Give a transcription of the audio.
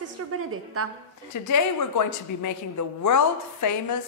Sister Benedetta. Today we're going to be making the world famous